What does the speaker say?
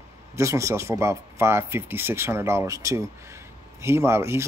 This one sells for about $550, $600 too. He's